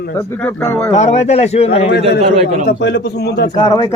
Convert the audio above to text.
कारवाई झाल्याशिवाय नाही. कारवाई करा. आमचा पहिल्यापासून मुद्दा कारवाई.